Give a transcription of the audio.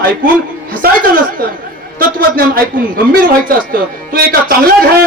ऐकून हसायचं नसतं, तत्वज्ञान ऐकून गंभीर व्हायचं असतं. तो एका चांगल्या घराण्यात.